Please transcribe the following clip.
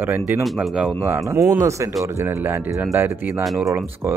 റെന്റിനും നൽകാവുന്നതാണ്. 3 saint original land, 2400ഓളം square.